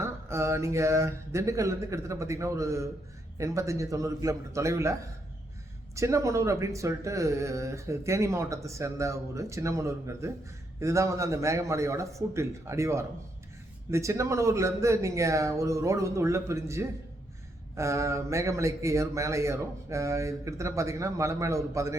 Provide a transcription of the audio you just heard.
நீங்கள் திண்டுக்கல்லேருந்து கிட்டத்தட்ட பார்த்தீங்கன்னா ஒரு 85-90 கிலோமீட்டர் தொலைவில் சின்னமனூர் அப்படின்னு சொல்லிட்டு தேனி மாவட்டத்தை சேர்ந்த ஊர் சின்னமனூருங்கிறது. இதுதான் வந்து அந்த மேகமலையோட ஃபூட்டில் அடிவாரம். இந்த சின்னமனூர்லேருந்து நீங்கள் ஒரு ரோடு வந்து உள்ளே பிரிஞ்சு மேகமலைக்கு மேலே ஏறும். இது கிட்டத்தட்ட பார்த்தீங்கன்னா மலை மேலே ஒரு 17